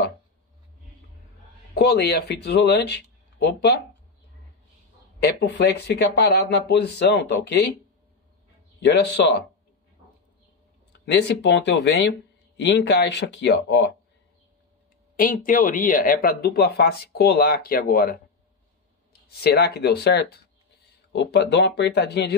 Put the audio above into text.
Colei a fita isolante. Opa! É pro flex ficar parado na posição, tá ok? E olha só. Nesse ponto eu venho e encaixo aqui, ó, ó. Em teoria é para dupla face colar aqui agora. Será que deu certo? Opa, dá uma apertadinha de